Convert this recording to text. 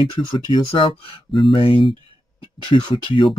Truthful to yourself, remain truthful to your